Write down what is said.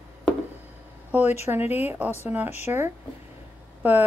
Holy Trinity, also not sure. But